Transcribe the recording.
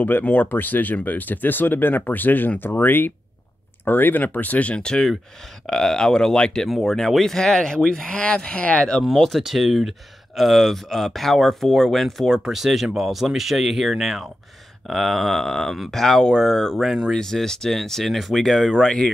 Bit more precision boost. If this would have been a Precision 3 or even a Precision 2, I would have liked it more. Now, we've had a multitude of Power 4, Win 4 precision balls. Let me show you here now. Power, Run resistance, and if we go right here,